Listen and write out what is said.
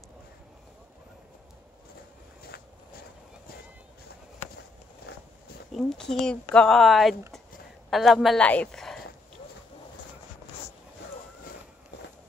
Thank you, God. I love my life.